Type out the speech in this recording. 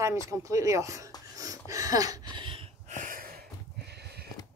Time is completely off.